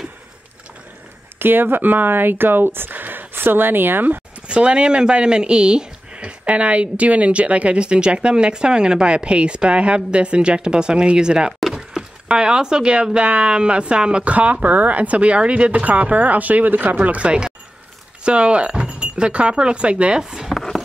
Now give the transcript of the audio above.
Give my goats selenium and vitamin E, and I do an inject, like I just inject them. Next time I'm going to buy a paste, but I have this injectable, so I'm going to use it up. I also give them some copper, and so we already did the copper. I'll show you what the copper looks like. So the copper looks like this.